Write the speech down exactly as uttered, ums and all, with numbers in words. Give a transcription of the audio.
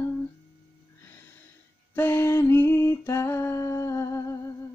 Penita.